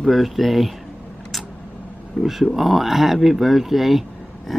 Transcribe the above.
Birthday. Wish you all a happy birthday.